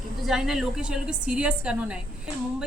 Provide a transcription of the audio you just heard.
কিন্তু জানি না লোকে সেগুলোকে সিরিয়াস কেন নেয়। মুম্বাই।